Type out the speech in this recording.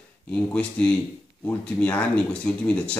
In questi ultimi anni, in questi ultimi decenni.